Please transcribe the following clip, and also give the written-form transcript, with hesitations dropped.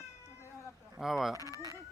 Ah voilà.